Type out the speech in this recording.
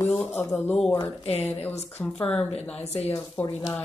Will of the Lord, and it was confirmed in Isaiah 49.